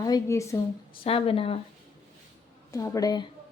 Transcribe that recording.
આવી ગઈ છું ચા બનાવવા. તો આપણે.